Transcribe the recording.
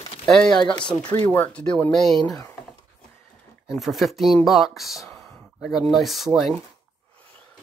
I got some tree work to do in Maine, and for 15 bucks, I got a nice sling.